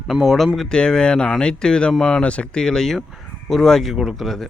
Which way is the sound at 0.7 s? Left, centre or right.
Centre.